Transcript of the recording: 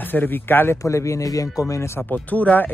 Cervicales pues le viene bien comer en esa postura.